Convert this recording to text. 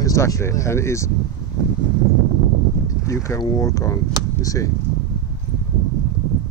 Exactly, and is you can work on, you see.